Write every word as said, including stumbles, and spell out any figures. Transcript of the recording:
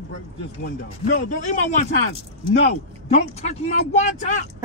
Break this window. No, don't eat my wontons. No, don't touch my wonton.